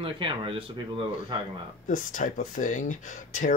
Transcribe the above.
The camera, just so people know what we're talking about. This type of thing.